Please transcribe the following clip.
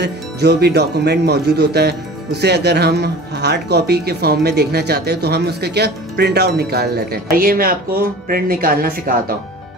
जो भी डॉक्यूमेंट मौजूद होता है उसे अगर हम हार्ड कॉपी के फॉर्म में देखना चाहते हैं तो हम उसका क्या प्रिंट आउट निकाल लेते हैं। आइए मैं आपको प्रिंट निकालना सिखाता हूँ।